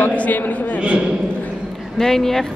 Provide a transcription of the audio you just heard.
Is die helemaal niet gewend. Nee, niet echt.